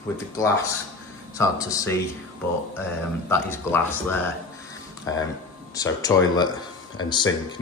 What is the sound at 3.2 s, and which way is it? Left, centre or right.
Speech, centre.